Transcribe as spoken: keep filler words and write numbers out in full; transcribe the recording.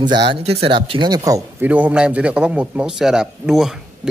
Giá những chiếc xe đạp chính hãng nhập khẩu. Video hôm nay em giới thiệu các bác một mẫu xe đạp đua.